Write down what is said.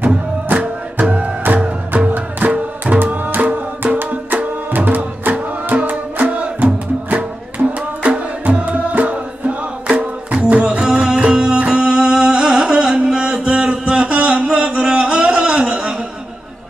Wa naḍer tameɣra.